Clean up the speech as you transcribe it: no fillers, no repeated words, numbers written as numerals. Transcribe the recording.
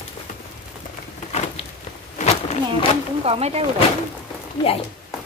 Nhà con cũng còn mấy trái đu đủ. Cái gì?